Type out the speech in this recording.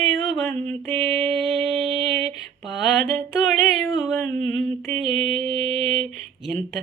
ತೊಳೆಯುವಂತೆ, ಪಾದ ತೊಳೆಯುವಂತೆ. ಎಂಥ.